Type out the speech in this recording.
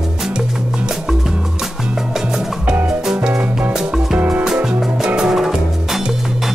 (no speech)